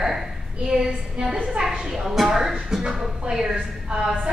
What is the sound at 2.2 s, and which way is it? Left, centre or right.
A woman's voice, centre.